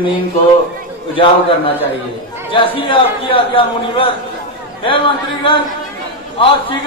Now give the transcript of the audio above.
जमीन को उपजाऊ करना चाहिए। जैसी आपकी आज्ञा मुनिवर। हे मंत्रीगण, आप शीघ्र।